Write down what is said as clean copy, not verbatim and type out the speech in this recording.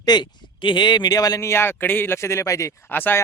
की हे मीडियावाल्यांनी याकडेही लक्ष दिले पाहिजे असा.